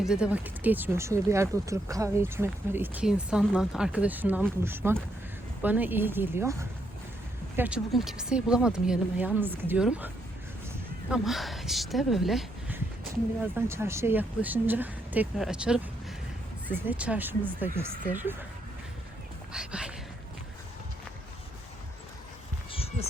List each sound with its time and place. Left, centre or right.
0.0 s speech: centre
11.1 s speech: centre
19.5 s speech: centre
22.7 s heart sounds: centre